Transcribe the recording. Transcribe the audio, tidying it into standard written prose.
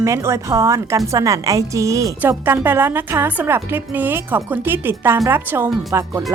เมนต์อวยพรกันสนั่นไอจีจบกันไปแล้วนะคะสำหรับคลิปนี้ขอบคุณที่ติดตามรับชมฝากกด